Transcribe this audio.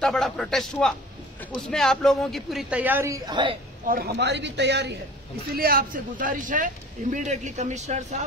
बड़ा प्रोटेस्ट हुआ, उसमें आप लोगों की पूरी तैयारी है और हमारी भी तैयारी है। इसीलिए आपसे गुजारिश है, इमीडिएटली कमिश्नर साहब।